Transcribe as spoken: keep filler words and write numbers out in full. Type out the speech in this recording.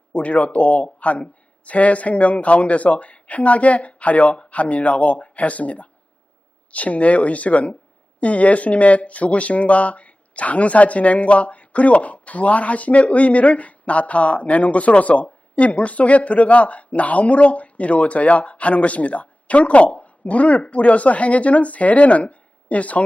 우리로 또한 새 생명 가운데서 행하게 하려 함이라고 했습니다. 침례의 의식은 이 예수님의 죽으심과 장사 지냄과 그리고 부활하심의 의미를 나타내는 것으로서 이 물속에 들어가 나옴으로 이루어져야 하는 것입니다. 결코 물을 뿌려서 행해지는 세례는 이 성